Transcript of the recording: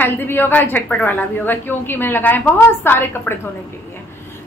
Healthy भी होगा, झटपट वाला भी होगा, क्योंकि मैंने लगाए बहुत सारे कपड़े धोने के लिए।